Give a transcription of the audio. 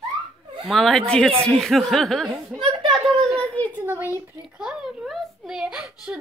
Молодец, Мила. Ну, кто-то посмотрите на мои прекрасные.